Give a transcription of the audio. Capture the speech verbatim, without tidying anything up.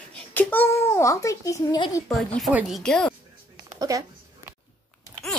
Cool! I'll take this nutty buggy for the go. Okay.